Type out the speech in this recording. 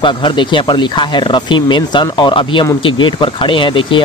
का घर देखिए यहाँ पर लिखा है रफ़ी मेंशन और अभी हम उनके गेट पर खड़े हैं। देखिए।